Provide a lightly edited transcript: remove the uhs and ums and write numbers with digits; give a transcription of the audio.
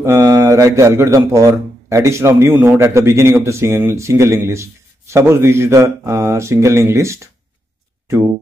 Write the algorithm for addition of new node at the beginning of the single linked list. Suppose this is the single linked list. To